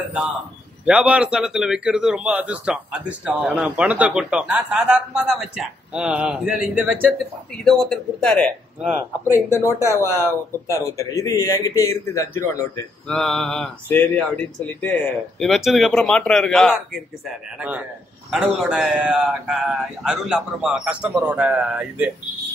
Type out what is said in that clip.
தான். வியாபார ஸ்தலத்துல வைக்கிறது ரொம்ப அதிர்ஷ்டம். அதிர்ஷ்டம். ஏன்னா பணத்தை கொட்டம். நான் சாதாரணமா தான் வச்சேன். இதை வச்சது பார்த்து இதை ஒருத்தர் கொடுத்தாரு. அப்புறம் இந்த நோட்டை கொடுத்தாரு ஒருத்தர். இது என்கிட்டயே இருந்தது 5 ரூபா நோட்டு. சரி அப்படின்னு சொல்லிட்டு இது வச்சதுக்கு அப்புறம் மாற்றம் இருக்கா? நல்லா இருக்கு சார். எனக்கு கடவுளோட அருள், அப்புறமா கஸ்டமரோட இது.